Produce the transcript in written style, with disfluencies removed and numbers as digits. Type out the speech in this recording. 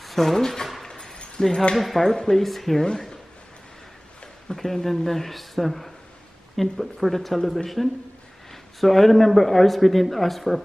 So they have a fireplace here. Okay, and then there's the input for the television. So I remember ours, we didn't ask for a